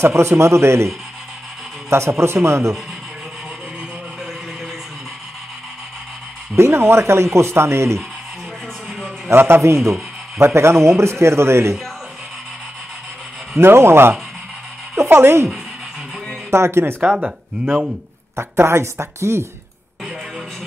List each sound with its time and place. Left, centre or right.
0.0 s speech: right
6.5 s speech: right
9.3 s speech: right
9.6 s speech: right
13.6 s speech: right
16.4 s speech: right
17.2 s speech: right
18.3 s speech: right